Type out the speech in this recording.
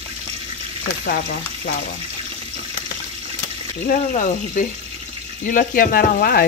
Cassava flour. No, no, no. You lucky I'm not on live.